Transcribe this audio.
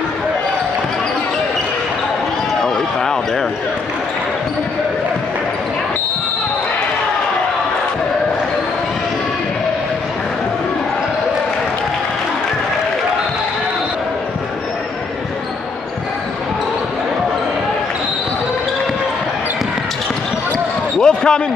Oh, he fouled there. Wolf coming.